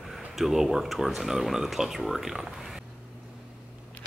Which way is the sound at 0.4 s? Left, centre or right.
Centre.